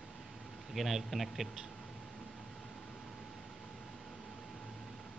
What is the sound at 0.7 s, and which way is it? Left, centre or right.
Speech, centre.